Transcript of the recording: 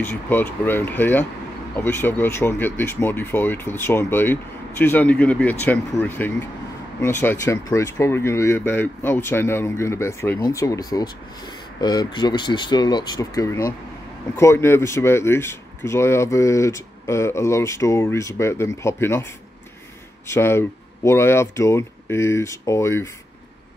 EasyPod around here. Obviously I've got to try and get this modified for the time being. It is only going to be a temporary thing. When I say temporary, it's probably going to be about, I would say no longer than about 3 months, I would have thought, because obviously there's still a lot of stuff going on. I'm quite nervous about this because I have heard a lot of stories about them popping off. So what I have done is I've